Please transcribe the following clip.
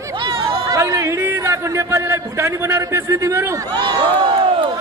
अहिले हिँडिरहेको नेपालीलाई भुटानी बनाएर बेच्ने तिमीहरू?